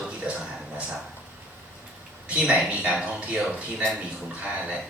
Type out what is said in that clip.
รกิจอสังหาริมทรัพย์ ที่ไหนมีการท่องเที่ยวที่นั่นมีคุณค่าและ